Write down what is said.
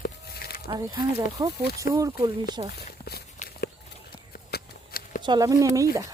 আর এখানে দেখো প্রচুর কলমি শাক। চল আমি নেমেই দেখা।